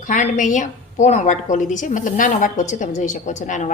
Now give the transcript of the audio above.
ખાંડ મેં અહીંયા પોણો વાટકો લીધી છે, મતલબ નાનો વાટકો છે, તમે જોઈ શકો છો નાનો.